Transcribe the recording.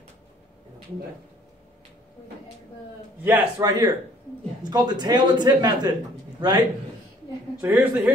Yes, right here. It's called the tail to tip method, right? Yeah. So here's